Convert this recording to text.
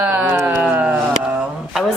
I was